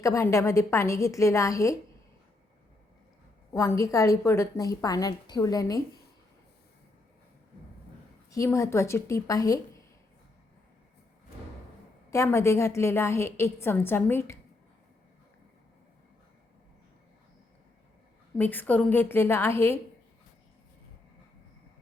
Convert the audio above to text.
एका भांड्यामध्ये पाणी घेतलेलं आहे. वांगी काळी पडत नाही पाण्यात ठेवल्याने, ही महत्त्वाची टीप आहे. त्यामध्ये घातलेलं आहे 1 चमचा मीठ. मिक्स करून घेतलेलं आहे.